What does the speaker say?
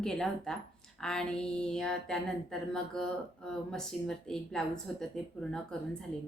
केला होता आणि त्यानंतर मग मशीनवरती एक ब्लाऊज होतं, ते पूर्ण करून झाले.